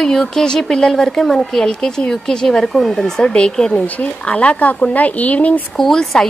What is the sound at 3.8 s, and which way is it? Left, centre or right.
Speech, left.